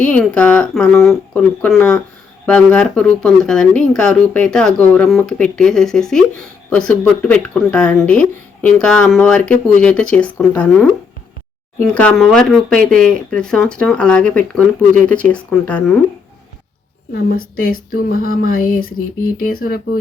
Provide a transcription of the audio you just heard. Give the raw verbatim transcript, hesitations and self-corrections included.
ఇంకా మనం కొనుక్కున్న బంగారపు రూపు ఉంది కదండి, ఇంకా ఆ రూపు అయితే ఆ గౌరమ్మకి పెట్టేసేసేసి పసుపు బొట్టు పెట్టుకుంటానండి. ఇంకా అమ్మవారికి పూజ అయితే చేసుకుంటాను. ఇంకా అమ్మవారి రూపు అయితే ప్రతి సంవత్సరం అలాగే పెట్టుకొని పూజ అయితే చేసుకుంటాను. నమస్తేస్తు మహామాయే శ్రీపీఠేశ్వర.